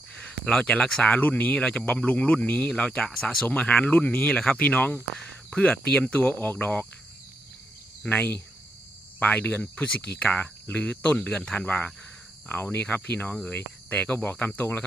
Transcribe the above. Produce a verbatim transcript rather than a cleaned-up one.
เราจะรักษารุ่นนี้เราจะบำรุงรุ่นนี้ เราจะสะสมอาหารรุ่นนี้แหละครับ พี่น้องเพื่อเตรียมตัวออกดอก ใน ปลายเดือนพฤศจิกาหรือต้นเดือนธันวา เอานี่ครับพี่น้องเอ๋ยแต่ก็บอกตามตรงแล้วครับ